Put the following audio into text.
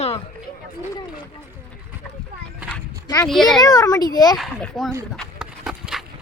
நான் கிளியரே வர மாட்டேங்குது. இந்த ஃபோன் அப்படிதான்.